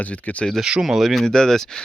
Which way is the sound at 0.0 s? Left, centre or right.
Left.